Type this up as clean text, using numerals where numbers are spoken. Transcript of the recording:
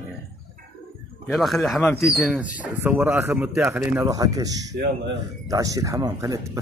يلا خلي الحمام تيجي نصور آخر مطيع، خلينا نروح اكش. يلا يلا. تعشي الحمام خلينا.